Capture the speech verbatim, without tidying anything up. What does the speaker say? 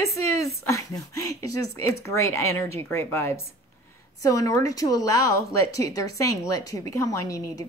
This is, I know, it's just, it's great energy, great vibes. So in order to allow, let two, they're saying let two become one, you need to